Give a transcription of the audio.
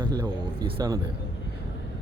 അല്ല, ഓഫീസാണത്.